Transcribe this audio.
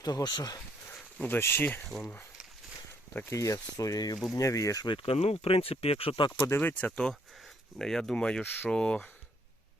Того що, ну, дощі, воно так і є з соєю, бубнявіє швидко. Ну, в принципі, якщо так подивитися, то я думаю, що.